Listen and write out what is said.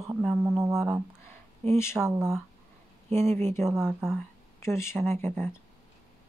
Məmnun olaram. İnşallah yeni videolarda görüşənə qədər.